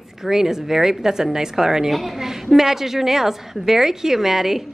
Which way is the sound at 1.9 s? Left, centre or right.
Centre.